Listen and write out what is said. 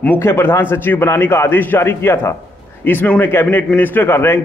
मुख्य प्रधान सचिव बनाने का आदेश जारी किया था। इसमें उन्हें कैबिनेट मिनिस्टर का रैंक।